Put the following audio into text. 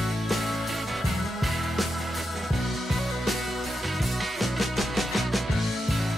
(no speech)